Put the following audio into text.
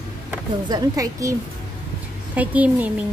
Hướng dẫn thay kim. Thay kim thì mình